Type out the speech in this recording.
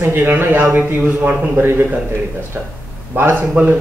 ಸಂಖ್ಯೆಗಳನ್ನ ಯಾವ ರೀತಿ ಯೂಸ್ ಮಾಡ್ಕೊಂಡು ಬರೀಬೇಕಂತ ಹೇಳಿ ಅಷ್ಟ ಭಾಳ ಸಿಂಪಲ್.